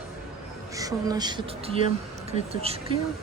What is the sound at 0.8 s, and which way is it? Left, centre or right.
Speech, centre.